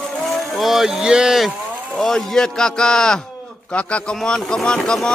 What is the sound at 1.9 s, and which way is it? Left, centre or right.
A man's voice, centre.